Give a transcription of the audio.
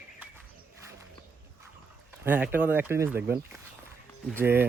হ্যাঁ, একটা কথা, একটা জিনিস দেখবেন যে।